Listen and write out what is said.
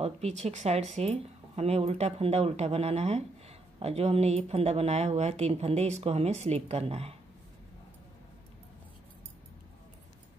और पीछे की साइड से हमें उल्टा फंदा उल्टा बनाना है और जो हमने ये फंदा बनाया हुआ है 3 फंदे, इसको हमें स्लिप करना है।